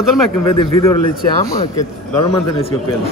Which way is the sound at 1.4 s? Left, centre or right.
Centre.